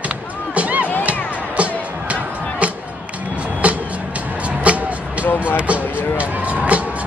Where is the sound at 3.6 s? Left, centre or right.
Right.